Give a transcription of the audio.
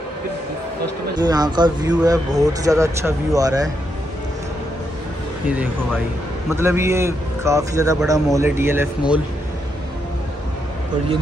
जो यहाँ का व्यू है बहुत ही ज़्यादा अच्छा व्यू आ रहा है। ये देखो भाई, मतलब ये काफ़ी ज़्यादा बड़ा मॉल है, DLF mall. और ये।